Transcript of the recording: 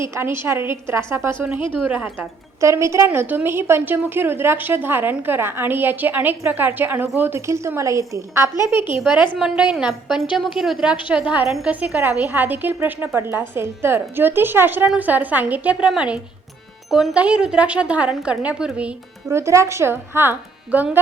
आणि शारीरिक त्रासापासूनही दूर राहतात. तर मित्रांनो, तुम्हीही पंचमुखी रुद्राक्ष धारण करा आणि याचे अनेक प्रकारचे अनुभव देखील तुम्हाला येतील. आपल्यापैकी बऱ्याच मंडळींना पंचमुखी रुद्राक्ष धारण कसे करावे हा देखील प्रश्न पडला असेल. तर ज्योतिषशास्त्रानुसार सांगितल्याप्रमाणे कोणताही रुद्राक्ष धारण करण्यापूर्वी रुद्राक्ष हा गंगा